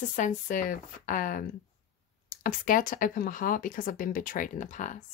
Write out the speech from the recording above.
A sense of I'm scared to open my heart because I've been betrayed in the past.